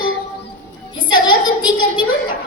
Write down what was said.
हे सगळं ती करते बरं का.